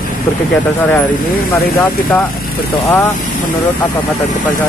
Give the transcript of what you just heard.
Berkegiatan sore hari ini, marilah kita berdoa menurut agama dan kepercayaan.